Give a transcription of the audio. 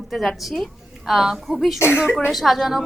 যাচ্ছি। খুবই সুন্দর করে সাজানো।